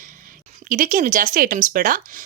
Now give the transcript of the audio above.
ಇದಕ್ಕೇನು ಜಾಸ್ತಿ ಐಟಮ್ಸ್ ಬೇಡ.